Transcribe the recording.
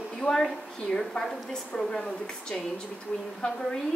You are here, part of this program of exchange between Hungary